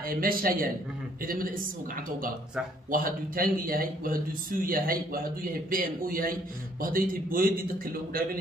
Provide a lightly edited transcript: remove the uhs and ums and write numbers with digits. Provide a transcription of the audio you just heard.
Ee meeshaa yaala ciidamada SSC uu gacanta u gala. Waa hadduu taangi yahay, waa hadduu suu yahay, waa hadduu yahay BM uu yahay, waa hadday tahay booyadii dadka loogu dhaabinay.